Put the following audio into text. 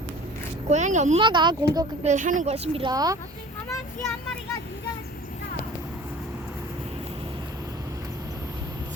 고양이 엄마가 공격을 하는 것입니다. 갑자기 사마귀 한 마리가 등장했습니다.